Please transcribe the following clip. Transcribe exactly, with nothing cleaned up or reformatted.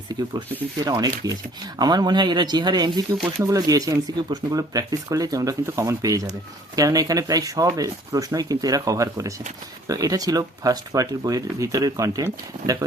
MCQ প্রশ্ন কিন্তু এরা অনেক দিয়েছে। আমার মনে হয় এরা যে হারে এমসিকিউ প্রশ্নগুলো দিয়েছে, এমসিকিউ প্রশ্নগুলো প্র্যাকটিস করলে তোমরা কিন্তু কমন পেয়ে যাবে, কেননা এখানে প্রায় সব প্রশ্নই কিন্তু এরা কভার করেছে। তো এটা ছিল ফার্স্ট পার্টের বইয়ের ভিতরের কন্টেন্ট। দেখো।